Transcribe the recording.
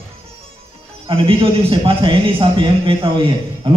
અને બીજો દિવસે પાછા એની સાથે એમ કહેતા હોઈએ, હલો.